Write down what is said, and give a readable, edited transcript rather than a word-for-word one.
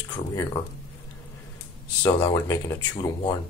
Career. So that would make it a 2-1.